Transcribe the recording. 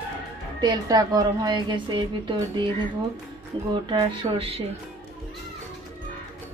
তেলটা গরম হয়ে গেছে, এর ভিতর দিয়ে দেব গোটা সর্ষে।